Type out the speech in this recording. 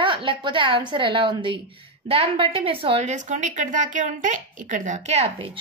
లేకపోతే ఆన్సర్ ఎలా ఉంది దాన్ని బట్టి మీరు సాల్వ్ చేసుకోండి. ఇక్కడ దాకే ఉంటే ఇక్కడ దాకే ఆపేయచ్చు.